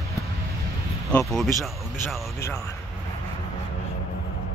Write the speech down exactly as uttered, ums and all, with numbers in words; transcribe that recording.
Опа, убежала, убежала, убежала.